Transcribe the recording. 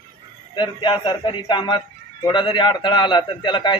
तर त्या सरकारी कामात थोडा जरी अडथळा आला तर त्याला काय.